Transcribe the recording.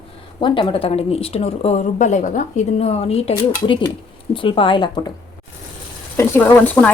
ಒಂದು ಟೊಮೆಟೊ ತಗೊಂಡಿದ್ದೀನಿ. ಇಷ್ಟನ್ನು ರುಬ್ಬಲ್ಲ ಇವಾಗ, ಇದನ್ನು ನೀಟಾಗಿ ಹುರಿತೀನಿ ಒಂದು ಸ್ವಲ್ಪ ಆಯಿಲ್ ಹಾಕ್ಬಿಟ್ಟು. ಫ್ರೆಂಡ್ಸ್, ಇವಾಗ ಒಂದು ಸ್ಪೂನ್.